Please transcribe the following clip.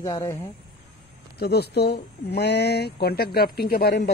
जा रहे हैं। तो दोस्तों, मैं कॉन्टैक्ट ग्राफ्टिंग के बारे में।